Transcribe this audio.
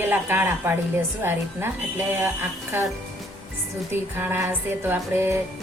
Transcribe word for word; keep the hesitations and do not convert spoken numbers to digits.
પેલા કાણા પાડી લેશું આ રીતના, એટલે આખા સુધી ખાણા હશે તો આપણે.